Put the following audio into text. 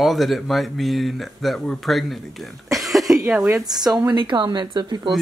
That it might mean that we're pregnant again. Yeah, we had so many comments of people